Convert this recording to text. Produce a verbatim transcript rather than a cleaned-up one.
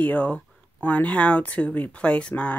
On how to replace my